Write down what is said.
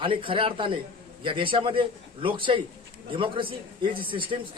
आणि खऱ्या अर्थाने या देशामध्ये लोकशाही, democracy is systems.